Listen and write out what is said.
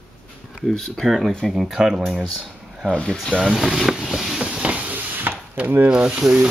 Who's apparently thinking cuddling is how it gets done. And then I'll show you